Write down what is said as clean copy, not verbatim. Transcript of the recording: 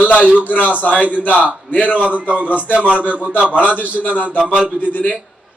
ಎಲ್ಲ ಯುವಕರ ಸಹಾಯದಿಂದ ನೇರವಾದಂತ ಒಂದು ರಸ್ತೆ ಮಾಡಬೇಕು ಅಂತ ಬಹಳ ದಿವಸದಿಂದ ನಾನು ದಂಬಾಲ್ ಬಿದ್ದಿದ್ದೀನಿ.